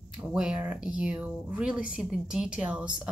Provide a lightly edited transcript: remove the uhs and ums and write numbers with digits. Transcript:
where you really see the details.